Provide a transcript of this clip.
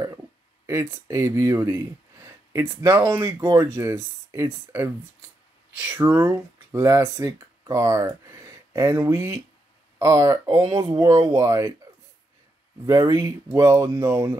It's a beauty. It's not only gorgeous, it's a true classic car. And we are almost worldwide very well known.